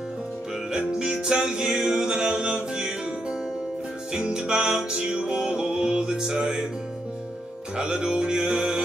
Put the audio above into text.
But let me tell you that I love you, and I think about you all the time. Caledonia.